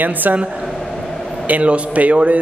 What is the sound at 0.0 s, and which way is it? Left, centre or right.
Speech, right.